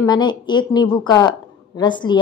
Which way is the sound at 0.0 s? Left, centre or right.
Centre.